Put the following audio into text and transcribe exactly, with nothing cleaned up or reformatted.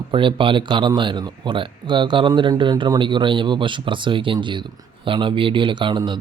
അപ്പോഴേ പാല് കറന്നായിരുന്നു കുറേ. കറന്ന് രണ്ട് രണ്ടര മണിക്കൂർ കഴിഞ്ഞപ്പോൾ പശു പ്രസവിക്കുകയും ചെയ്തു. അതാണ് ആ വീഡിയോയിൽ കാണുന്നത്.